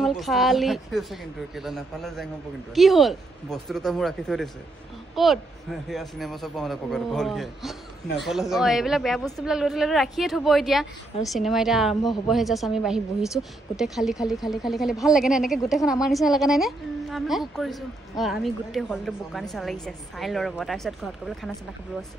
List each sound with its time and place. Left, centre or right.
0.0 s a woman's voice: centre